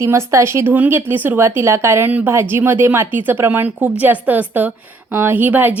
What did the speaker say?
ती मस्त अशी धुवून घेतली सुरुवातीला, कारण भाजीमध्ये मातीचं प्रमाण खूप जास्त असतं. ही भाजी.